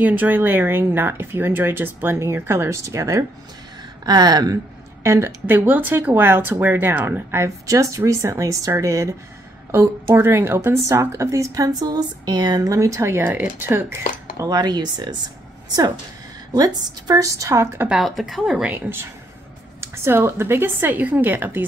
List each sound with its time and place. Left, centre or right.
0.0 s speech: right
4.0 s speech: right
5.0 s speech: right
10.1 s speech: right
13.2 s speech: right
14.3 s speech: right
16.5 s a woman's voice: right
18.0 s a woman's voice: centre
18.6 s speech: right